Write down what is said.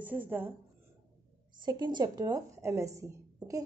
This is the second chapter of MSc. Okay.